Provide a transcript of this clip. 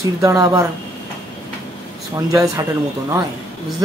শিরদাঁড়া আবার সঞ্জয় ষাটের মতো নয়, বুঝতে।